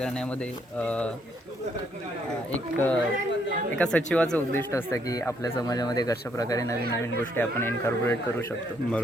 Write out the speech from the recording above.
करण्यामध्ये एका सचिवाचं उद्दिष्ट असतं की आपल्या समाजामध्ये कशा प्रकारे नवीन नवीन गोष्टी आपण इन्कॉर्पोरेट करू शकतो.